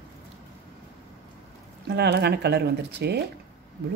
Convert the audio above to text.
நல்லா அழகான கலர் வந்துருச்சு. ப்ளூ.